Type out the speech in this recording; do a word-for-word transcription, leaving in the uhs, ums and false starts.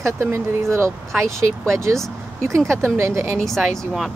Cut them into these little pie-shaped wedges. You can cut them into any size you want.